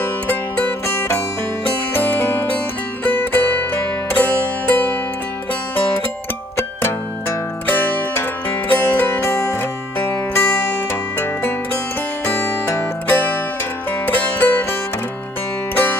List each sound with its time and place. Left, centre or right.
0.0 s music: left
7.6 s music: left